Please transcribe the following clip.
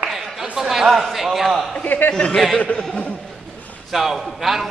Hey, don't go by what you think, yeah. Okay. So, not only.